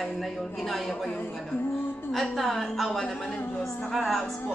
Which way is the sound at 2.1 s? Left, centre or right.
Centre.